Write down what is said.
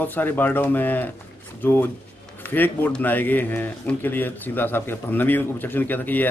बहुत सारे वार्डों में जो फेक बोर्ड बनाए गए हैं उनके लिए तहसीलदार साहब के हमने भी ऑब्जेक्शन किया था कि ये।